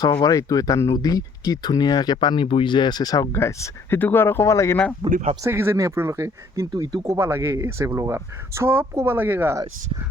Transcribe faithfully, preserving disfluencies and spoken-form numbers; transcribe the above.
চাব পাৰে, এইটো এটা নদী, কি ধুনীয়াকে পানী বৈ যাই আছে চাওক গাইছ। সেইটোকো আৰু ক'ব লাগে না বুলি ভাবছে কিজানি আপোনালোকে, কিন্তু এইটো ক'ব লাগে। এছে ব্লগাৰ চব ক'ব লাগে গাইছ।